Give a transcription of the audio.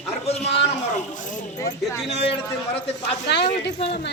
அற்புதமான மரம். எத்தனையோ இடத்தில் மரத்தை பார்த்து.